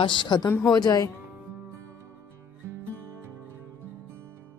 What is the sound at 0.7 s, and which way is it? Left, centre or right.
Speech, left.